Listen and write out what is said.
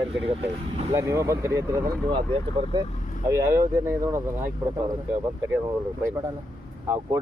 ಕಡಿಗತ್ತೇವೆ. ಇಲ್ಲ, ನೀವೇ ಬಂದು ಕಡಿಯತ್ತೀರ ಅಂದ್ರೆ ನೀವು ಅದು ಎಷ್ಟು ಬರುತ್ತೆ, ಅವು ಯಾವ್ಯಾವ್ದು ಏನೇ ನೋಡಿ ಅದನ್ನು ಹಾಕಿ ಬಿಡಪ್ಪ. ಅದಕ್ಕೆ ಬಂದು ಕಡಿಯೋದು ನೋಡ್ರಿ ಫೈನ್. ಆ ಕೋರ್ಟ್.